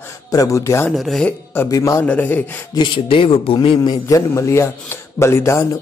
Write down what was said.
प्रभु ध्यान रहे अभिमान रहे, जिस देवभूमि में जन्म लिया, बलिदान।